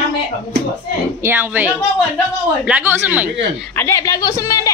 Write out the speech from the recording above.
Yang ve. Belagu semua. Adek belagu semua adek.